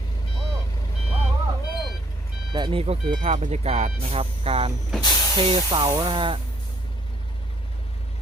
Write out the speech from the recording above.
และนี่ก็คือภาพบรรยากาศนะครับ การเทเสานะฮะ